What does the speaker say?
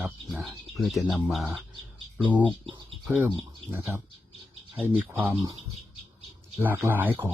ครับนะเพื่อจะนำมาปลูกเพิ่มนะครับ ให้มีความ หลากหลายของ